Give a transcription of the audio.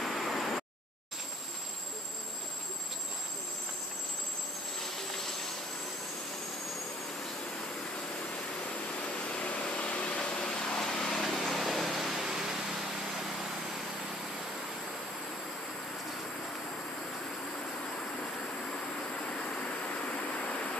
(no speech)